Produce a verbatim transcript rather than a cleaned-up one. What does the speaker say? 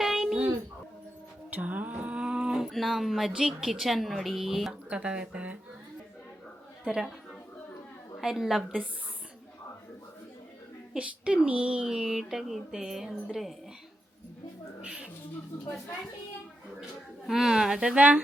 ನಮ್ಮ ಅಜ್ಜಿ ಕಿಚನ್ ನೋಡಿ, ಸಖತ್ತಾಗೈತೆ ಥರ. I love this. ಎಷ್ಟು ನೀಟಾಗಿದೆ ಅಂದರೆ. ಹಾಂ, ಅದದ.